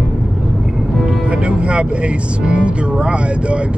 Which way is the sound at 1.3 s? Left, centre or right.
Right.